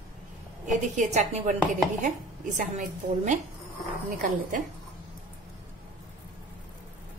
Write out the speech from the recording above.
ये देखिए चटनी बन के रेडी है। इसे हम एक बोल में निकाल लेते हैं।